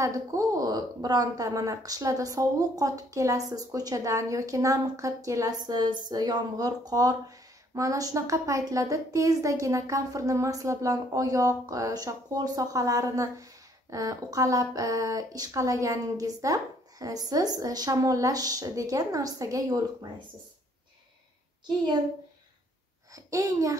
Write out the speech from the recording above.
Ku bironta mana qishlarda sovuq qotib kelasiz ko'chadan yoki namiqib kelasiz, yomg'ir, qor, mana shunaqa paytlarda tezdagina камфорный масло bilan oyoq, o'sha qo'l sohalarini uqalab ishqalaganingizda siz shamollash degan narsaga yo'liqmaysiz. Keyin eng